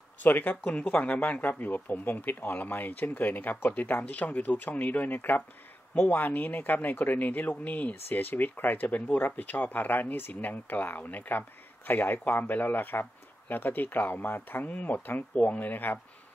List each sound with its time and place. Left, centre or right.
0.2 s speech: left